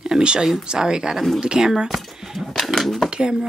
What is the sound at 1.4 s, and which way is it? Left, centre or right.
Speech, right.